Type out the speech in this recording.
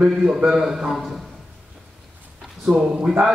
Make you a better accountant. So we